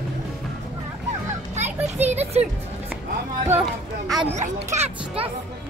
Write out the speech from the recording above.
I could see the turtle. And let's catch this.